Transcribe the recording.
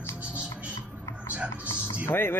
Wait, wait.